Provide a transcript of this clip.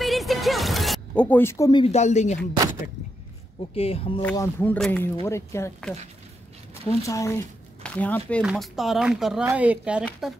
Okay, इसको भी डाल देंगे हम बास्केट में। ओके, हम लोग ढूंढ रहे हैं और एक कैरेक्टर कौन सा है यहाँ पे मस्त आराम कर रहा है एक कैरेक्टर।